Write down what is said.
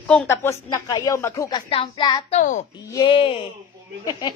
Kung tapos na kayo maghugas ng plato, yeah!